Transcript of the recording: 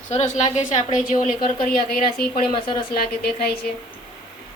સરસ લાગે છે. આપણે જે ઓલી કરકરિયા કર્યા છે એ પણ એમાં સરસ લાગે, દેખાય છે.